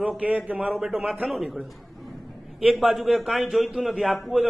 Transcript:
કે મારો બેટો માથાનો નીકળ્યો. એક બાજુ કે કાંઈ જોઈતું નથી, આપવું હોય.